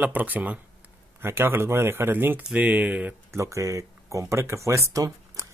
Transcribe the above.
La próxima. Aquí abajo les voy a dejar el link de lo que compré, que fue esto.